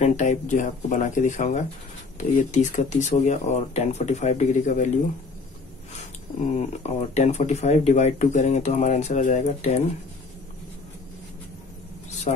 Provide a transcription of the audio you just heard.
Type जो है आपको बना के दिखाऊंगा। तो ये 30 का 30 हो गया और tan 45 degree का वैल्यू और tan 45 divide 2 करेंगे तो हमारा आंसर आ जाएगा tan।